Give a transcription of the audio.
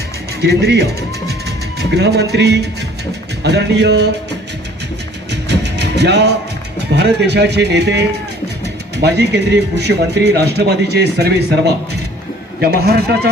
केंद्रीय गृहमंत्री आदरणीय या भारत देशाचे नेते, माजी केंद्रीय कृषी मंत्री, राष्ट्रवादीचे सर्वे सर्वा, या महाराष्ट्राचा.